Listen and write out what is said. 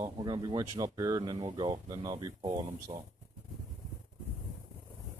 We're going to be winching up here and then we'll go. Then I'll be pulling them. So.